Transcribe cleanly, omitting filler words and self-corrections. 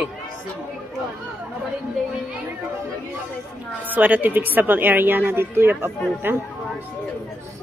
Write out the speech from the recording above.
So, adda ti vegetable area na ditoy, apo ta.